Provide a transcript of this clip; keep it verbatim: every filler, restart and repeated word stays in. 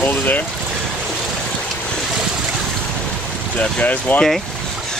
Hold it there. Good job, guys. One. Okay.